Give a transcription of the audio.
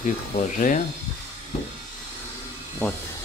Прихожая. Вот.